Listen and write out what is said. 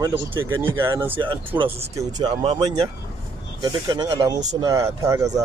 Wanda kuke gani ga yanan sai an tura su suke wuce, amma manya ga dukkanin alamu suna tagaza.